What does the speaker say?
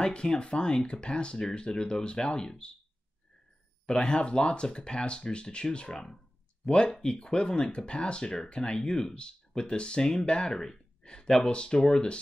I can't find capacitors that are those values. But I have lots of capacitors to choose from. What equivalent capacitor can I use with the same battery that will store the